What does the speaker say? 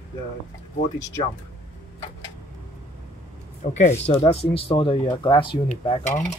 the voltage jump. Okay, so that's install the glass unit back on.